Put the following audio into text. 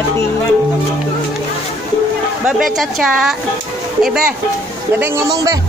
Bebe Caca. Be. Bebe ngomong be.